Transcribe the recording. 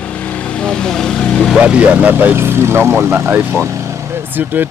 Normal. Tuko hadi ya na Type C normal na iPhone. Si utoe.